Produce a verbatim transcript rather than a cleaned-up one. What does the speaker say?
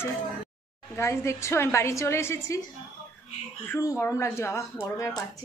Guys দেখছো আমি বাড়ি চলে এসেছি, ভীষণ গরম লাগছে বাবা, গরমে আর পাচ্ছি।